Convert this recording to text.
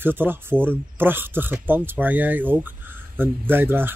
Fitra voor een prachtige pand waar jij ook een bijdrage